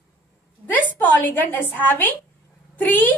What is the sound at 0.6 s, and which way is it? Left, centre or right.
A woman's voice, left.